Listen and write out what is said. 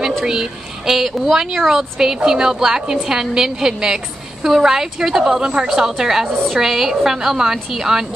3, a 1-year-old spayed female black and tan Minpid mix who arrived here at the Baldwin Park shelter as a stray from El Monte on